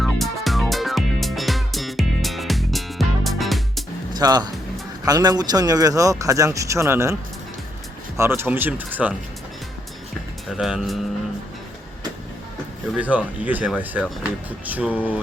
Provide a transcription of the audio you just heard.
자, 강남구청역에서 가장 추천하는 바로 점심 특선. 짜잔. 여기서 이게 제일 맛있어요. 이 부추.